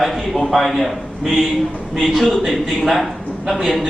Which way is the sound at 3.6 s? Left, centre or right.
Centre.